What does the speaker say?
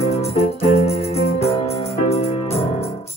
(no speech)